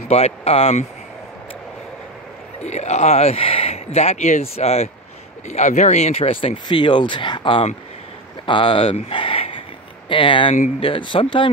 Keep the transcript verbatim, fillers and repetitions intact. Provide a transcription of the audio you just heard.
But um, uh, that is uh, a very interesting field. Um, um, and uh, sometimes.